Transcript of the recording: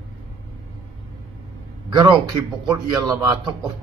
Garoonkii 120 qof.